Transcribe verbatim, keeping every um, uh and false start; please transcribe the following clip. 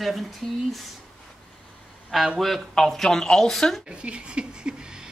seventies uh, work of John Olsen.